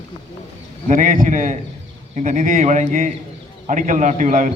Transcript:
இந்த நிகழ்ச்சியிலே இந்த நிதியை வழங்கி அடிக்கல் நாட்டு விழாவிற்கு.